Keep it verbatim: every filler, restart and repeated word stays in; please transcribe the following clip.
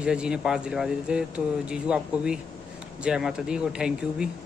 जीजा जी ने पास दिलवा दिए थे। तो जीजू आपको भी जय माता दी और thank you भी।